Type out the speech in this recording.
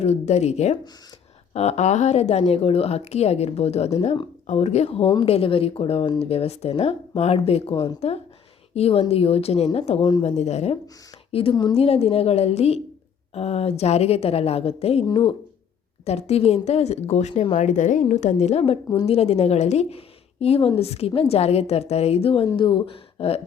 ವೃದ್ಧರಿಗೆ ಆಹಾರ ಧಾನ್ಯಗಳು, ಅಕ್ಕಿ ಆಗಿರ್ಬೋದು, ಅದನ್ನು ಅವ್ರಿಗೆ ಹೋಮ್ ಡೆಲಿವರಿ ಕೊಡೋ ಒಂದು ವ್ಯವಸ್ಥೆನ ಮಾಡಬೇಕು ಅಂತ ಈ ಒಂದು ಯೋಜನೆಯನ್ನು ತಗೊಂಡು ಬಂದಿದ್ದಾರೆ. ಇದು ಮುಂದಿನ ದಿನಗಳಲ್ಲಿ ಜಾರಿಗೆ ತರಲಾಗುತ್ತೆ. ಇನ್ನೂ ತರ್ತೀವಿ ಅಂತ ಘೋಷಣೆ ಮಾಡಿದ್ದಾರೆ, ಇನ್ನೂ ತಂದಿಲ್ಲ. ಬಟ್ ಮುಂದಿನ ದಿನಗಳಲ್ಲಿ ಈ ಒಂದು ಸ್ಕೀಮನ್ನ ಜಾರಿಗೆ ತರ್ತಾರೆ. ಇದು ಒಂದು.